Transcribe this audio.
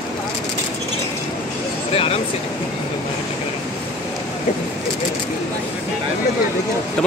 अरे आराम से।